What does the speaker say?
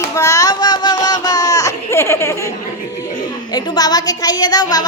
বাবা বাবা বাবা, একটু বাবাকে খাইয়ে দাও বাবা।